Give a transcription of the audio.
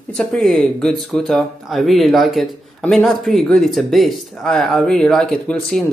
It's a pretty good scooter. I really like it. I mean, not pretty good, it's a beast. I really like it. We'll see in